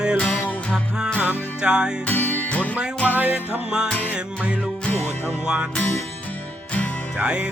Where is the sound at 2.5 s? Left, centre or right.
Left.